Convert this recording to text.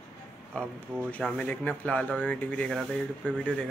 अब वो शाम में देखना। फिलहाल तो अभी मैं टीवी देख रहा था, यूट्यूब पे वीडियो देख।